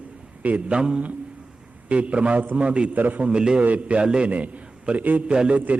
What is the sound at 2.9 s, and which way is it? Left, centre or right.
Speech, right.